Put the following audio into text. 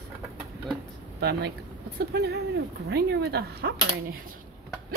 But I'm like, what's the point of having a grinder with a hopper in it?